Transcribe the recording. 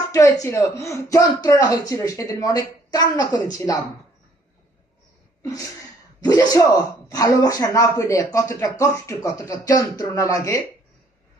কষ্ট হয়েছিল, যন্ত্রণা হয়েছিল, সেদিন অনেক কান্না করেছিলাম। বুঝেছ, ভালোবাসা না পেলে কতটা কষ্ট, কতটা যন্ত্রণা লাগে।